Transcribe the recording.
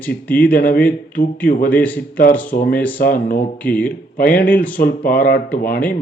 தீதெனவே தூக்கி உபதேசித்தார் சோமேசா நோக்கீர் பயனில் சொல் பாராட்டுவானை.